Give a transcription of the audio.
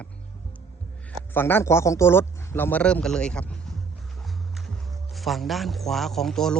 ฝั่งด้านขวาของตัวรถเรามาเริ่มกันเลยครับ ฝั่งด้านขวาของตัวร